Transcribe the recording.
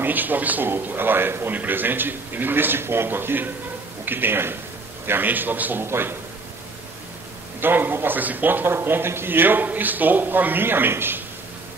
Mente do absoluto, ela é onipresente, e neste ponto aqui, o que tem aí? Tem a mente do absoluto aí. Então eu vou passar esse ponto para o ponto em que eu estou com a minha mente.